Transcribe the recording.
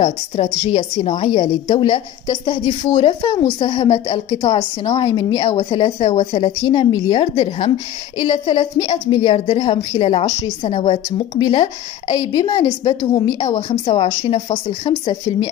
استراتيجية صناعية للدولة تستهدف رفع مساهمة القطاع الصناعي من 133 مليار درهم إلى 300 مليار درهم خلال 10 سنوات مقبلة، أي بما نسبته 125.5%